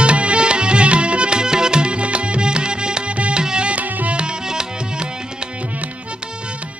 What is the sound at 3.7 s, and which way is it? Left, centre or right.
Music, right.